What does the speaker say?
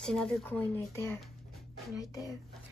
There's another coin right there. And right there.